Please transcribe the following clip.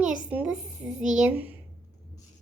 Yarısını da siz yiyin.